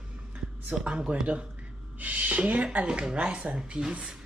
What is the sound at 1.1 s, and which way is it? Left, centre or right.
Speech, right.